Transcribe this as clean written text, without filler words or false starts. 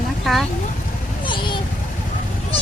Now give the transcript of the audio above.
นะคะ